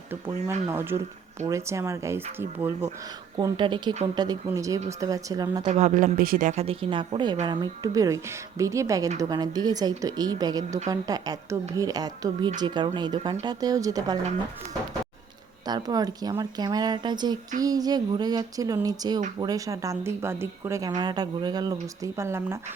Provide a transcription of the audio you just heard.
এত পরিমাণ নজর পড়েছে আমার গাইস, কি বলবো, কোনটা রেখে কোনটা দেখবো নিজেই বুঝতে পারছিলাম না। তা ভাবলাম বেশি দেখা দেখি না করে এবার আমি একটু বেরোই, বেরিয়ে ব্যাগের দোকানের দিকে যাই। তো এই ব্যাগের দোকানটা এত ভিড় এত ভিড়, যে কারণে এই দোকানটাতেও যেতে পারলাম না। তারপর আর কি আমার ক্যামেরাটা যে কী যে ঘুরে যাচ্ছিলো নিচে উপরে ডান দিক বাঁ দিক করে ক্যামেরাটা ঘুরে গেল, বুঝতেই পারলাম না।